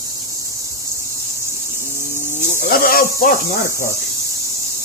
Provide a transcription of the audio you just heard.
11, oh fuck, 9 o'clock.